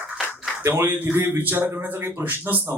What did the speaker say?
त्यामुळे तिथे विचार करण्याचा काही प्रश्नच नव्हता.